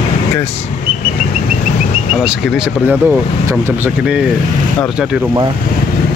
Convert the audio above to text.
Guys, kalau segini sebenarnya tuh jam-jam segini harusnya di rumah.